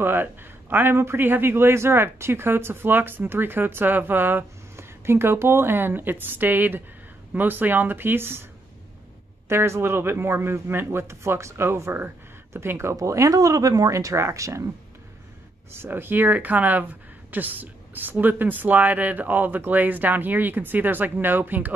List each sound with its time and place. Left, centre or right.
0.0 s a man's voice: right
9.5 s speech: right
12.9 s speech: right
15.7 s a man's voice: right